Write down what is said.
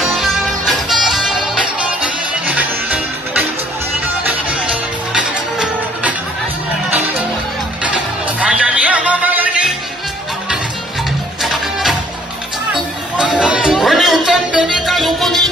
Àjàní ọmọ Bọ́lájí. Ó ní ohun tó ń bẹ ní kálukú ní.